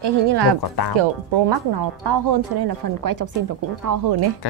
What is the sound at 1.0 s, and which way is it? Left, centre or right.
Speech, right.